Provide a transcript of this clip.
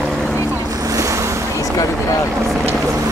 Scaricare.